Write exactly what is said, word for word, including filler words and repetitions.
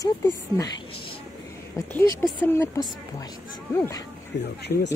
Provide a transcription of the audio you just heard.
Все ты знаешь. Вот лишь бы со мной поспорить. Ну ладно. Я вообще не.